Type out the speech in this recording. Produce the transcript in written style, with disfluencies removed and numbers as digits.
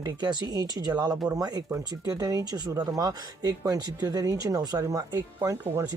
81 inch, જલાલપુરમાં 1.77 inch, સુરતમાં 1.77 inch, નવસારીમાં 1.69.